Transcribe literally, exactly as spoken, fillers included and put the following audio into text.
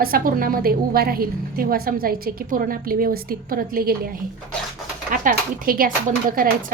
असा पुरणामध्ये उभा राहील तेव्हा समजायचे की पुरण आपले व्यवस्थित परतले गेले आहे. आता इथे गॅस बंद करायचा.